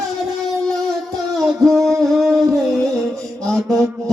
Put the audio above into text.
এলাকা ঘুরে আনন্দ।